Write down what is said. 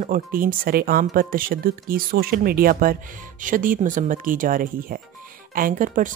और टीम सरेआम पर तशद्दुद की सोशल मीडिया पर शदीद मजम्मत की जा रही है। Anchor person.